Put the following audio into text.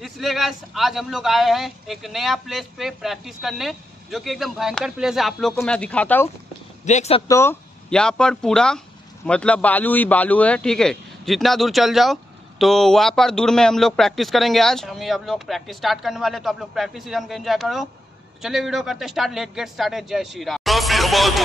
इसलिए गाइस आज हम लोग आए हैं एक नया प्लेस पे प्रैक्टिस करने, जो कि एकदम भयंकर प्लेस है। आप लोग को मैं दिखाता हूँ, देख सकते हो यहाँ पर पूरा मतलब बालू ही बालू है, ठीक है। जितना दूर चल जाओ तो वहाँ पर दूर में हम लोग प्रैक्टिस करेंगे। आज हम लोग प्रैक्टिस स्टार्ट करने वाले हैं, तो आप लोग प्रैक्टिस सीजन को एंजॉय करो। चलिए वीडियो करते start, let get started. जय श्री राम।